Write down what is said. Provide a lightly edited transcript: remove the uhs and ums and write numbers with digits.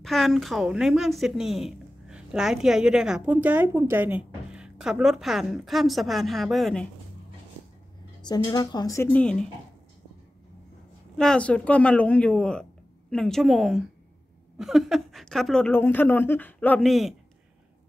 ผ่านเข้าในเมืองซิดนีย์หลายเที่ยอยู่เด้อค่ะ ภูมิใจ ภูมิใจนี่ ขับรถผ่านข้ามสะพานฮาร์เบอร์นี่ สัญลักษณ์ของซิดนีย์นี่ ล่าสุดก็มาหลงอยู่ 1 ชั่วโมง ขับรถหลงถนนรอบนี้